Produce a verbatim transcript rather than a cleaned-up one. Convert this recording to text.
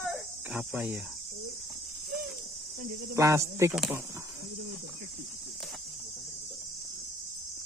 Apa ya? Plastik apa?